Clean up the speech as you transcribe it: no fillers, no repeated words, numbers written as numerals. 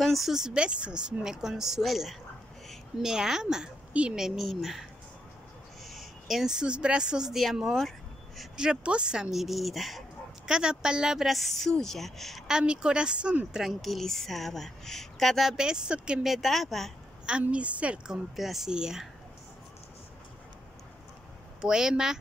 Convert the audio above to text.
Con sus besos me consuela, me ama y me mima. En sus brazos de amor reposa mi vida. Cada palabra suya a mi corazón tranquilizaba. Cada beso que me daba a mi ser complacía. Poema.